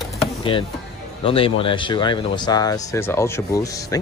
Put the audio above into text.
Again, no name on that shoe. I don't even know what size. Here's an Ultra Boost. I think